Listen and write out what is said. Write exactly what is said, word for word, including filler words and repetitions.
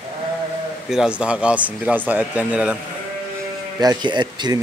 Biraz daha kalsın, biraz daha etlendirelim. Belki et primi.